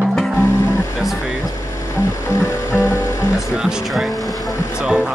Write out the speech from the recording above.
There's food. There's an ashtray. Tom.